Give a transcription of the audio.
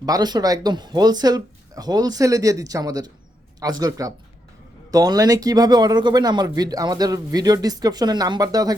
1200 টাকা একদম হোলসেলে দিয়ে দিচ্ছে আমাদের আজগর ক্রাফট। তো অনলাইনে কীভাবে অর্ডার করবেন, আমাদের ভিডিও ডিসক্রিপশনে নাম্বার দেওয়া থাকবে।